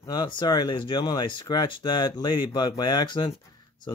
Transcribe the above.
Oh, sorry, ladies and gentlemen, I scratched that ladybug by accident. So